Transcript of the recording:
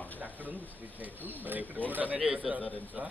అక్కడ ఉంది street light, but ఇక్కడ కూడా. కొత్తగా వేసారు సార్.